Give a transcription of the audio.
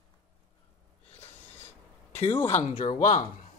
201.